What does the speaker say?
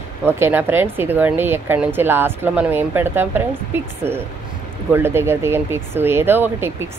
ఓకేనా ఫ్రెండ్స్? ఇదిగోండి, ఇక్కడ నుంచి లాస్ట్లో మనం ఏం పెడతాం ఫ్రెండ్స్, పిక్స్, గుళ్ళ దగ్గర దిగిన పిక్స్, ఏదో ఒకటి పిక్స్.